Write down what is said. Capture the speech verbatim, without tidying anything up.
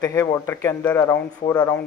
हैं वाटर के अंदर around four around.